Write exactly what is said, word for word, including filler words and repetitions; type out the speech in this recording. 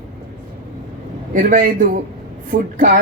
ఇరవై ఐదు ఫుడ్.